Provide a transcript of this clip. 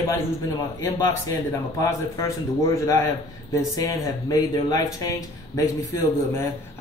Everybody who's been in my inbox saying that I'm a positive person, the words that I have been saying have made their life change, makes me feel good, man.